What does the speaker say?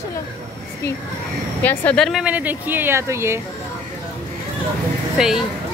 इसकी या सदर में मैंने देखी है या तो ये सही।